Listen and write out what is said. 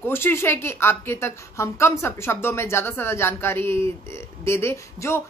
कोशिश है कि आपके तक हम कम शब्दों में ज्यादा से ज्यादा जानकारी दे दे जो।